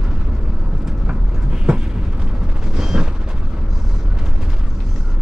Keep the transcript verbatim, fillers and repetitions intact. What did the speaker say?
(no speech)